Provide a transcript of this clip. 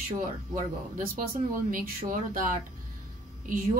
Sure, Virgo, this person will make sure that you